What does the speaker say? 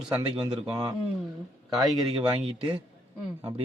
சந்தைக்கு வந்திருக்கோம். காய்கறிக்கு வாங்கிட்டு அப்படி.